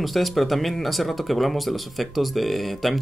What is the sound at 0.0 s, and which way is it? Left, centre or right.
Speech, centre.